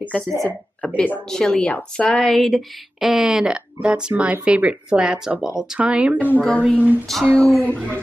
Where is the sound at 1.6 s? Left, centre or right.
Centre.